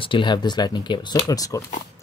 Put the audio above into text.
Still have this lightning cable, so it's good.